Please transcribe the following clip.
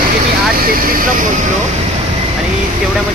म्हणजे मी 8:33ला पोहोचलो आणि तेवढ्यामध्ये.